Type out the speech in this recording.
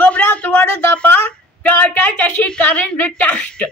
گوٚبرا تورٕ دَپان، چاچا، ژےٚ چھی کَرٕنۍ زٕ ٹٮ۪سٹ۔